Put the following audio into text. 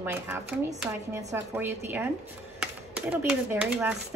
Might have for me, so I can answer that for you at the end. It'll be the very last